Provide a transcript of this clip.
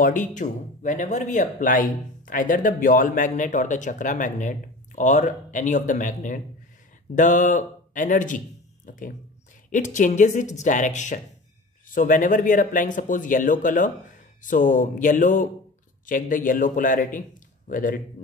Body 2, whenever we apply either the Byal magnet or the chakra magnet or any of the magnet, the energy, okay, it changes its direction. So whenever we are applying, suppose yellow color, so yellow, check the yellow polarity, whether it